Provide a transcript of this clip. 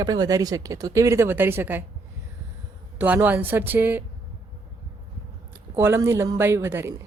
આપણે વધારી શકીએ. તો કેવી રીતે વધારી શકાય? તો આનો આન્સર છે કોલમની લંબાઈ વધારીને.